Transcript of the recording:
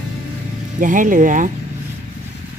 อย่าให้เหลือ